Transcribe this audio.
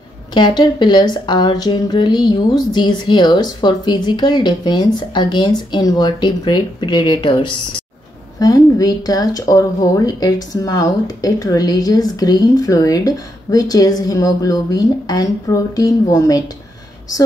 Caterpillars are generally use these hairs for physical defense against invertebrate predators. When we touch or hold its mouth, it releases green fluid, which is hemoglobin and protein vomit. So